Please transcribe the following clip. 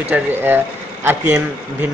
দুইটার আরপিএম ভিন্ন।